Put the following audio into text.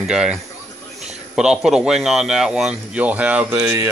Guy. But I'll put a wing on that one. You'll have a